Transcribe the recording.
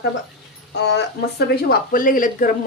आता मस्तपैकी वापरले गेलेत गरम.